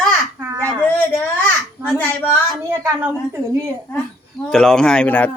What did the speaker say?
อย่าดื้อเด้อเข้าใจบ่ อันนี้อาการเราเพิ่งตื่นพี่ จะร้องไห้พี่นัท